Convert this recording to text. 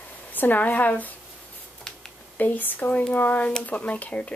So now I have base going on of what my character